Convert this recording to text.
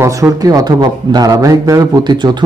বছরকে অথবা ধারাবাহিকভাবে প্রতি চতুর্থ।